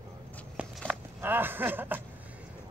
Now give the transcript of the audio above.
Ah.